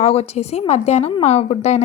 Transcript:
వచ్చేసి మధ్యాహ్నం మా బుడ్డాయన.